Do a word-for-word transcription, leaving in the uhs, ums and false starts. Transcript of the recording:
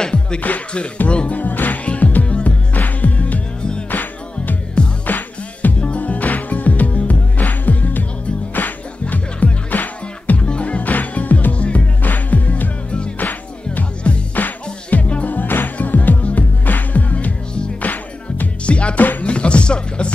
To get to the groove. See, I don't need a sucker.